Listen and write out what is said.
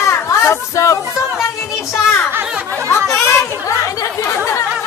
Sop, sop. Sop lang yun siya. Okay?